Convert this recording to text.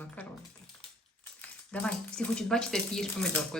Макарони, так. Давай, всі хочуть бачити, як ти їш помідорку.